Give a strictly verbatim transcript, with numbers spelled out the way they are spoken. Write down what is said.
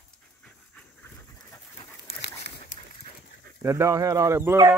That dog had all that blood on.